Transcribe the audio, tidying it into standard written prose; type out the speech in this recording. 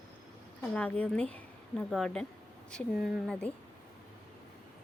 అలాగే ఉంది నా గార్డెన్, చిన్నది.